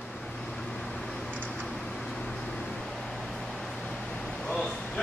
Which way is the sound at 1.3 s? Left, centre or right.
Centre.